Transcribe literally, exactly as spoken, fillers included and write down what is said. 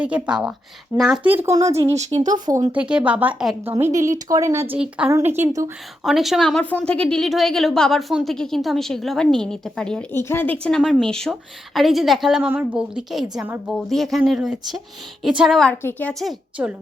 থেকে পাওয়া। নাতির কোনো জিনিস কিন্তু ফোন থেকে বাবা একদমই ডিলিট করে না, যেই কারণে কিন্তু অনেক সময় আমার ফোন থেকে ডিলিট হয়ে গেলেও বাবার ফোন থেকে কিন্তু আমি সেগুলো আবার নিয়ে নিতে পারি। আর এইখানে দেখছেন আমার মেশো, আর এই যে দেখালাম আমার বৌদিকে, এই যে আমার বৌদি এখানে রয়েছে। এছাড়াও আর কে কে আছে চলুন।